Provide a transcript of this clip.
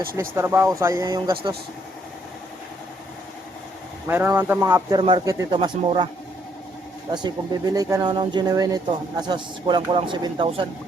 Useless trabaho, sayang yung gastos. Mayroon naman itong mga aftermarket dito, mas mura. Kasi kung bibili ka na ng genuine ito, nasa kulang-kulang 7,000.